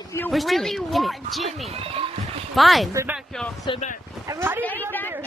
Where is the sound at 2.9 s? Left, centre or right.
Centre.